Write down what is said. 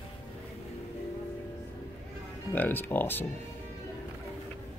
That is awesome.